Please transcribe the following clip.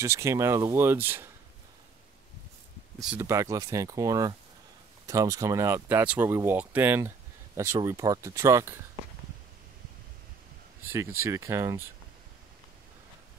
Just came out of the woods. This is the back left-hand corner. Tom's coming out. That's where we walked in. That's where we parked the truck. So you can see the cones.